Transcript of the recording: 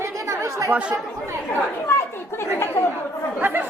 Людина вийшла і дала документи. Давайте, коли ви такого. А за